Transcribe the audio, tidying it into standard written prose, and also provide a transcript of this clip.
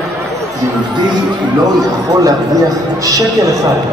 יהודי לא יכול להרוויח שקל אחד.